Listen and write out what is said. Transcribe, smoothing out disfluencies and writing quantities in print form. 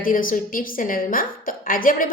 રસોઈ ટિપ્સ ચેનલમાં. તો આજે આપણે